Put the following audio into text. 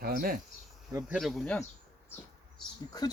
다음에 옆에를 보면 크죠?